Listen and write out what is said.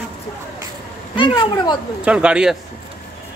চল গাড়ি আসছে।